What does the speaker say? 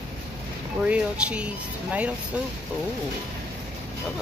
Grilled cheese tomato soup. Ooh, that